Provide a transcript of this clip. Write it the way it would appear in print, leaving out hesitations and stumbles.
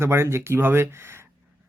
পারেন যে কীভাবে।